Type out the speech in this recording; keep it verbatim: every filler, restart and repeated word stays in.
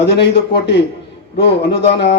ಹದಿನೈದು ಕೋಟಿ ರು ಅನುದಾನ.